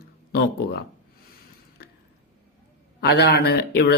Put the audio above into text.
നോക്കുക. അതാണ് ഇവിടെ.